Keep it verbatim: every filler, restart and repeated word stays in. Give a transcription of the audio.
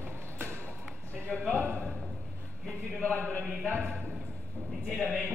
Senyor Todd, mi fido davant d'una habilitat lleugerament.